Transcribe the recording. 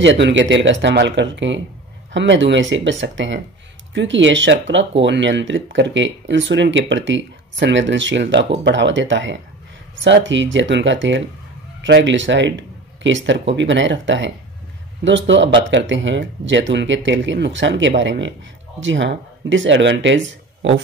जैतून के तेल का इस्तेमाल करके हम मधुमेह से बच सकते हैं, क्योंकि यह शर्करा को नियंत्रित करके इंसुलिन के प्रति संवेदनशीलता को बढ़ावा देता है। साथ ही जैतून का तेल ट्राइग्लिसराइड के स्तर को भी बनाए रखता है। दोस्तों, अब बात करते हैं जैतून के तेल के नुकसान के बारे में। जी हाँ, डिसएडवांटेज ऑफ।